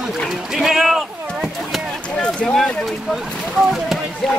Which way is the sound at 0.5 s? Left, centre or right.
Centre.